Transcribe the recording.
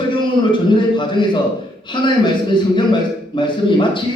설교문으로 전유된 과정에서 하나님의 말씀이 성경 말씀이 마치